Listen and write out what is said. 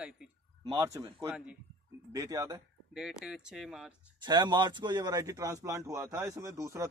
मार्च में। कोई हाँ जी। डेट याद है? डेट 6 मार्च। 6 मार्च को ये वैरायटी ट्रांसप्लांट हुआ था। इसमें दूसरा।